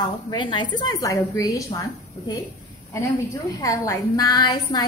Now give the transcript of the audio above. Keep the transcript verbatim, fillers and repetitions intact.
Very nice. This one is like a grayish one, okay? And then we do have like nice, nice.